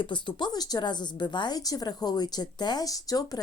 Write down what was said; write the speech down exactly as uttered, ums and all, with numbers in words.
Поступово щоразу збиваючи, враховуючи те, що